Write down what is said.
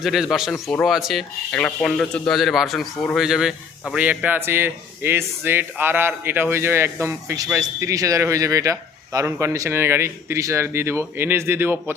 FZS version 4ও আছে, 1,15-14 হাজারে version 4 হয়ে যাবে। তারপরে এই একটা আছে SZRR, এটা হয়ে যাবে একদম ফিক্সড প্রাইস 30,000-এ হয়ে যাবে। এটা দারুণ কন্ডিশনের গাড়ি, 30,000 দিয়ে দেবো। NS দিয়ে দেবো।